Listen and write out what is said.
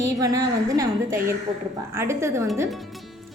ஈவனாக வந்து நான் வந்து தையல் போட்டிருப்பேன். அடுத்தது வந்து